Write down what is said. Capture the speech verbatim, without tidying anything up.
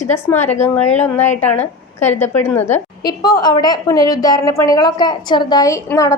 സ്മാരകങ്ങളിലൊന്നായിട്ടാണ് കരുതപ്പെടുന്നത്. ഇപ്പോൾ അവിടെ പുനരുദ്ധാരണ പണികളൊക്കെ ചെറുതായി നട.